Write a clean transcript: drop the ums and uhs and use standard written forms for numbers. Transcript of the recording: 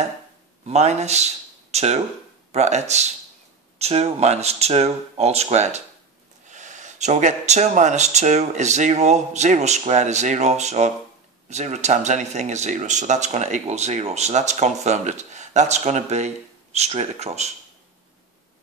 Minus 2, brackets, 2 minus 2, all squared. So we get 2 minus 2 is 0, 0 squared is 0, so 0 times anything is 0, so that's going to equal 0. So that's confirmed it. That's going to be straight across.